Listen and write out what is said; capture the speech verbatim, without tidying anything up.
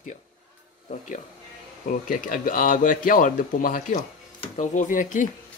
Aqui, ó. Então aqui, ó. Coloquei aqui. Agora aqui é a hora de eu pôr mais aqui, ó. Então vou vir aqui.